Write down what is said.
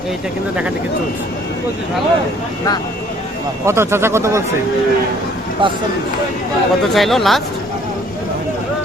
এইটা কিন্তু দেখা দেখি চলছে। না, কত চাচা, কত বলছে? 45। কত চাইলো লাস্ট?